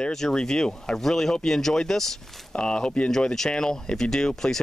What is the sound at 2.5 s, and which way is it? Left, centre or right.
Speech, left.